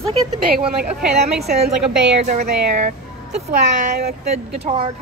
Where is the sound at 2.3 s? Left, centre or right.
Right.